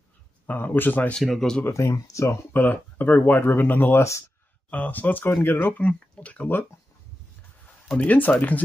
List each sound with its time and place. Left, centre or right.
0.5 s speech: left
1.2 s speech: centre
1.7 s speech: left
2.5 s speech: left
5.8 s speech: left
8.0 s speech: left